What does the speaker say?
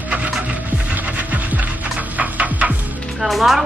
Got a lot of